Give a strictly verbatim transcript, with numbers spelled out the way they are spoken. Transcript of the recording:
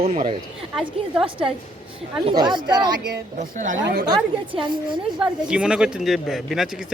কখন মারা গেছে? আজকে দশটায়। আমি বারবার বারবার গেছি, আমি অনেকবার গেছি। কি মনে করছেন যে বিনা চিকিৎসা?